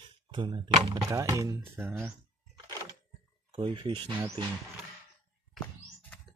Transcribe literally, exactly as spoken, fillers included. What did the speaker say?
Ito natin yung kain sa koi fish natin.